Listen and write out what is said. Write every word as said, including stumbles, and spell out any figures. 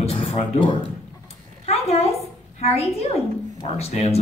Opens the front door. Hi guys, how are you doing? Mark stands.